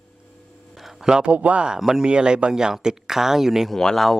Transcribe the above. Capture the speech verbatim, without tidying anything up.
เราพบว่ามันมีอะไรบางอย่างติดค้างอยู่ในหัวเรา